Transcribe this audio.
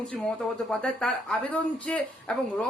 মমতা বন্দ্যোপাধ্যায় তার আবেদন চেয়ে এবং।